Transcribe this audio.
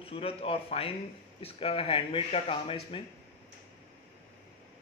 खूबसूरत और फाइन इसका हैंडमेड का काम है इसमें।